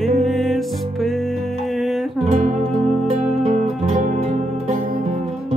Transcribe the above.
Esperar.